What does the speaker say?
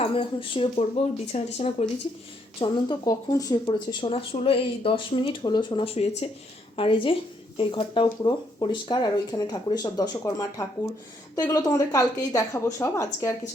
আমি এখন শুয়ে পড়বো, বিছানা টিছানা করে দিয়েছি। চন্দন তো কখন শুয়ে পড়েছে, সোনা শুলো এই 10 মিনিট হলো সোনা শুয়েছে। আর এই যে এই ঘরটাও পুরো পরিষ্কার, আর ওইখানে ঠাকুরের সব দশকর্মা ঠাকুর, তো এগুলো তোমাদের কালকেই দেখাবো সব, আজকে আর কিছু।